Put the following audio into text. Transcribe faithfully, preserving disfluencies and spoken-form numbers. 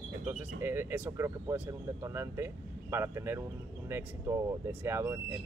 Entonces, eh, eso creo que puede ser un detonante para tener un, un éxito deseado en, en